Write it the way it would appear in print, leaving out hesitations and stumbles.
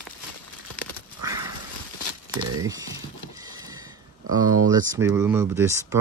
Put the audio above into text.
Okay. Let's remove this part.